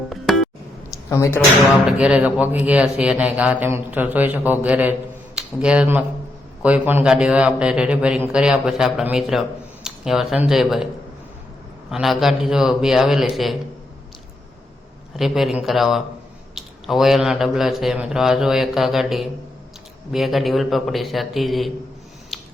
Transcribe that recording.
તો મિત્રો, જો આપણે ગેરેજ પહોંચી ગયા છીએ અને આ તમે જોઈ શકો ગેરેજમાં કોઈ પણ ગાડી હોય, આપણે રિપેરિંગ કરી આપે છે આપણા મિત્ર એવા સંજયભાઈ. અને આ ગાડી જો બે આવેલી છે રિપેરિંગ કરાવવા. ઓઇલના ડબલા છે મિત્રો. આ જો એક આ ગાડી, બે ગાડી ઓઇલ પર પડી છે, આ ત્રીજી.